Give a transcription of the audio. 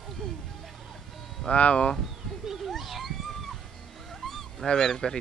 Vamos. A ver el perrito.